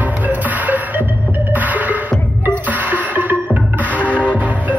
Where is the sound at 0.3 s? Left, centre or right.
Right.